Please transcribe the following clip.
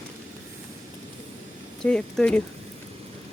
જો એક તોડ્યું.